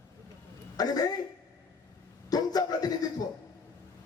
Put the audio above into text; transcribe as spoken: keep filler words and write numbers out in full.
आणि मी तुमचं प्रतिनिधित्व.